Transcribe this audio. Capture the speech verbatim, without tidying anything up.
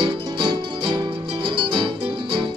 (no speech)